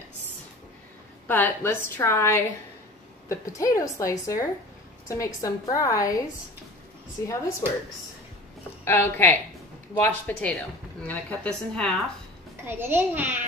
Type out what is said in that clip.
But let's try the potato slicer to make some fries. See how this works. Okay, washed potato. I'm gonna cut this in half. Cut it in half.